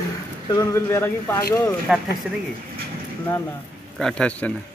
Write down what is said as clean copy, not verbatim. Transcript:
তখন বলবে এরা কি পাগল। কাঠ আসছে নাকি? না না, কাঠ আসছে না।